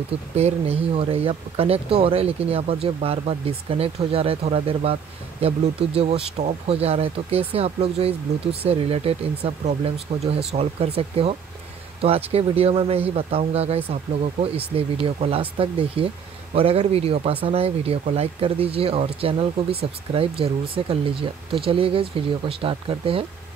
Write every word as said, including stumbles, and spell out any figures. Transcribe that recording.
Bluetooth pair नहीं हो रहे या कनेक्ट तो हो रहा है लेकिन यहाँ पर जो बार बार डिस्कनेक्ट हो जा रहा है थोड़ा देर बाद, या ब्लूटूथ जो वो स्टॉप हो जा रहा है, तो कैसे आप लोग जो इस ब्लूटूथ से रिलेटेड इन सब प्रॉब्लम्स को जो है सॉल्व कर सकते हो, तो आज के वीडियो में मैं ही बताऊंगा गाइस आप लोगों को। इसलिए वीडियो को लास्ट तक देखिए और अगर वीडियो पसंद आए वीडियो को लाइक कर दीजिए और चैनल को भी सब्सक्राइब ज़रूर से कर लीजिए। तो चलिए गाइस वीडियो को स्टार्ट करते हैं।